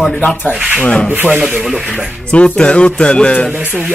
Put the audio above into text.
That time before I not develop. So hotel. So we